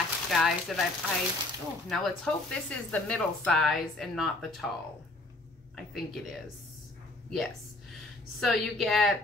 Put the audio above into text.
Guys, that oh, now let's hope this is the middle size and not the tall. I think it is. Yes. So you get